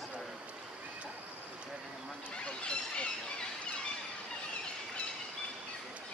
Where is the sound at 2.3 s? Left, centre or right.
Left.